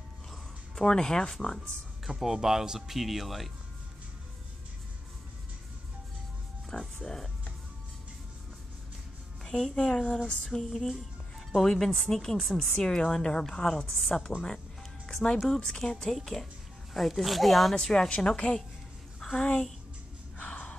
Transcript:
4.5 months. A couple of bottles of Pedialyte. That's it. Hey there, little sweetie. Well, we've been sneaking some cereal into her bottle to supplement because my boobs can't take it. All right, this is the honest reaction. Okay. Hi.